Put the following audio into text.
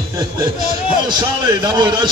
Malo šale na moj račun.